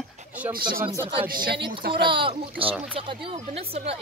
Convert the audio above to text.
متقدم، يعني الذكورة كشف متقدم وبنفس الرأي.